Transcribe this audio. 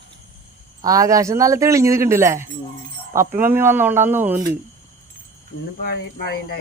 ആകാശം നല്ല തെളിഞ്ഞു നിൽക്കണ്ടല്ലേ? പപ്പി മമ്മി വന്നോണ്ടാന്ന് തോന്നുന്നുണ്ട്. ഇന്ന് മഴയുണ്ടായി.